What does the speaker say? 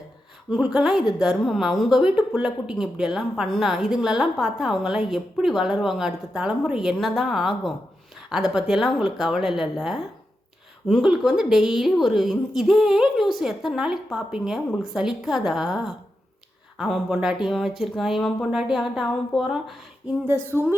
உங்களுக்கெல்லாம் இது தர்மமா? உங்கள் வீட்டு புள்ள குட்டிங்க இப்படியெல்லாம் பண்ணால், இதுங்களெல்லாம் பார்த்தா அவங்கெல்லாம் எப்படி வளருவாங்க? அடுத்த தலைமுறை என்ன தான் ஆகும்? அதை பற்றியெல்லாம் உங்களுக்கு கவலை இல்லைல்ல? உங்களுக்கு வந்து டெய்லி ஒரு இதே நியூஸ் எத்தனை நாளைக்கு பார்ப்பீங்க? உங்களுக்கு சலிக்காதா? அவன் பொண்டாட்டி இவன் வச்சுருக்கான், இவன் பொண்டாட்டி அவன்கிட்ட அவன் போகிறான். இந்த சுமி.